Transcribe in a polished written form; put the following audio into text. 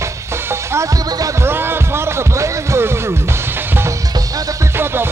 I see we got Brian part of the Blazeburg crew. And the big brother.